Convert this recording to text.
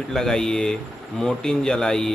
लगाइए, मोर्टिन जलाइए।